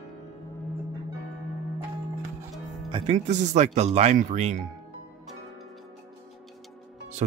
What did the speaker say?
I think this is like the lime green. So